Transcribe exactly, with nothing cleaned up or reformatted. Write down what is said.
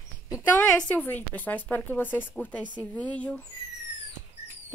Então é esse o vídeo, pessoal. Espero que vocês curtam esse vídeo.